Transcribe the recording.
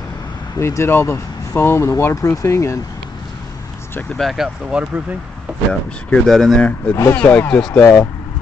We did all the foam and the waterproofing, and let's check the back out for the waterproofing. Yeah, we secured that in there. It looks like just